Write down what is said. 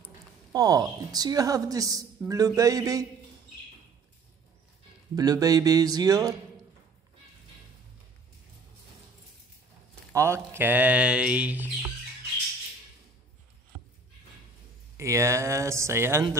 Oh, it's you have this blue baby. Blue baby is your. Okay. Yes, I understand.